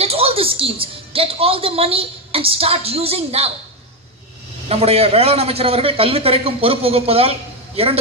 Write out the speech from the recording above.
Get all the schemes, get all the money and start using now. நம்முடைய வேளாண் அமைச்சர் அவர்கள் கல்வித்துறைக்கும் பொறுப்பு வகுப்பதால் இரண்டு.